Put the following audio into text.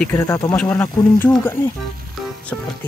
Kereta Thomas warna kuning juga nih. Seperti